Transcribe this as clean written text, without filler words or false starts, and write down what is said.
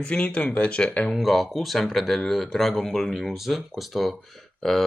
Infinito invece è un Goku, sempre del Dragon Ball News, questo.